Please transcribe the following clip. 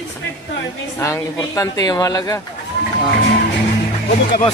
Ang importante yung mahalaga. Kubo ka, boss.